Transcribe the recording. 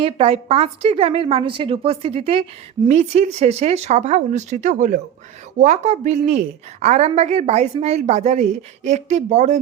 প্রায় 5টি গ্রামের মানুষের উপস্থিতিতে মিছিল শেষে সভা অনুষ্ঠিত হলো। ওয়াকফ বিল নিয়ে আরামবাগের 22 মাইল বাজারে একটি বড়।